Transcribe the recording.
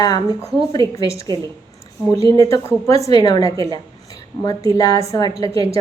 आम्ही खूप रिक्वेस्ट केली. मुलीने तर खूपच विनवण्या केल्या. मग तिला असं वाटलं की यांच्या.